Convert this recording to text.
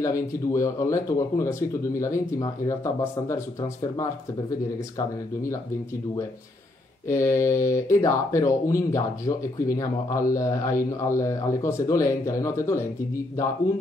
2022. Ho letto qualcuno che ha scritto 2020, ma in realtà basta andare su Transfermarkt per vedere che scade nel 2022. Ed ha però un ingaggio, e qui veniamo alle cose dolenti, alle note dolenti, da